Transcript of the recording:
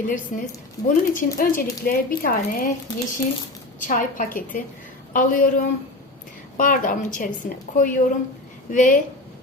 Bilirsiniz. Bunun için öncelikle bir tane yeşil çay paketi alıyorum. Bardağımın içerisine koyuyorum ve